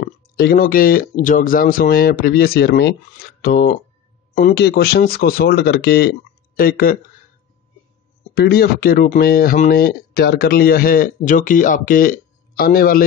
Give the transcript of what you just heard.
इग्नू के जो एग्ज़ाम्स हुए हैं प्रीवियस ईयर में, तो उनके क्वेश्चंस को सोल्व करके एक पीडीएफ के रूप में हमने तैयार कर लिया है, जो कि आपके आने वाले।